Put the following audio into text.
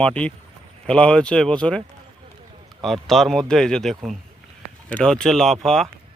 মাটি ফেলা হয়েছে এবছরে। আর তার মধ্যে এই যে দেখুন, এটা হচ্ছে লাফা।